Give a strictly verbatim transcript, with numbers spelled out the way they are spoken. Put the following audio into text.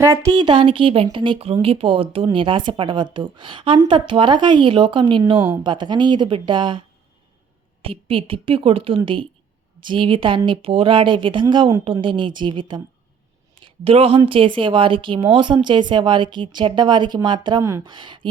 ప్రతి దానికి వెంటనే కృంగిపోవద్దు, నిరాశపడవద్దు. అంత త్వరగా ఈ లోకం నిన్ను బతకనీయదు బిడ్డా. తిప్పి తిప్పి కొడుతుంది. జీవితాన్ని పోరాడే విధంగా ఉంటుంది నీ జీవితం. ద్రోహం చేసేవారికి, మోసం చేసేవారికి, చెడ్డవారికి మాత్రం.